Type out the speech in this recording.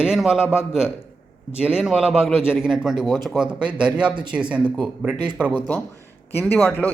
జలియన్ వాలాబాగ్లో జరిగినటువంటి ఊచకోతపై దర్యాప్తు చేసేందుకు బ్రిటిష్ ప్రభుత్వం కింది వాటిలో